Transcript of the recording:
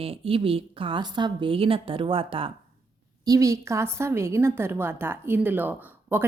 ఇవి కాస్త వేగిన తరువాత ఇందులో ఒక